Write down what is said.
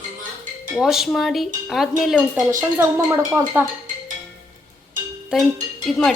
Wash ಮಾಡಿ ಆದಮೇಲೆ ಉಂಟಲ್ಲ, ಶಂಜ ಉಮ್ಮ ಮಾಡೋಕೆ ಅಲ್ತಾ ಟೈಮ್ ಇದು ಮಾಡಿ.